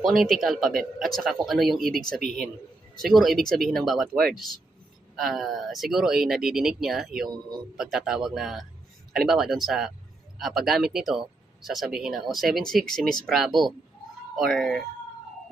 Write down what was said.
Phonetic alphabet at saka kung ano yung ibig sabihin. Siguro ibig sabihin ng bawat words. Siguro ay nadidinig niya yung pagtatawag na halimbawa doon sa paggamit nito, sasabihin na, oh, 76 si Miss Bravo or